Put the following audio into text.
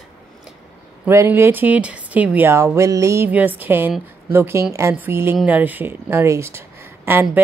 Granulated stevia will leave your skin looking and feeling nourished and